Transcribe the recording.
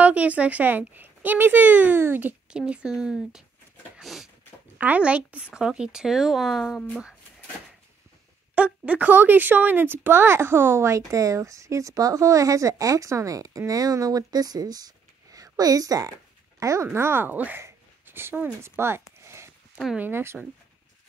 Corgi section. Give me food. Give me food. I like this corgi too. The corgi's showing its butthole right there. See its butthole? It has an X on it, and I don't know what this is. What is that? I don't know. It's showing its butt. Anyway, next one.